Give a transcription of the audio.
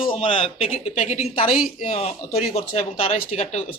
মানে প্যাকেটিং তারাই তৈরি করছে এবং তারাই স্টিকারটা।